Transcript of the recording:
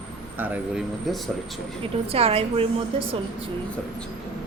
2.5 ভরির মধ্যে সলিড চুড়ি। এটা হচ্ছে 2.5 ভরির মধ্যে সলিড চুড়ি। সলিড চুড়ি।